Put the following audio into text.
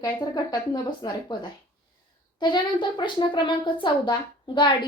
काय तर गटात न बसणारे पद आहे. त्याच्यानंतर प्रश्न क्रमांक 14, गाडी.